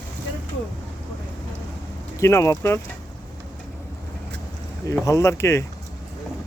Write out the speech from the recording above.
কি নাম আপনার? এই হালদার কে?